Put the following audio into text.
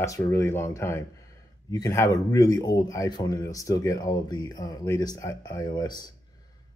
For a really long time. You can have a really old iPhone and it'll still get all of the latest iOS.